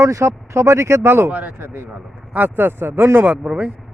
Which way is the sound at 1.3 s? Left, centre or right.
Right.